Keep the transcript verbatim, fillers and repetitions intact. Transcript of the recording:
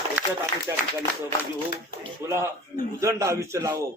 याच्यात आम्ही त्या ठिकाणी सहभागी होऊ. तुला उदंड आयुष्य लावो.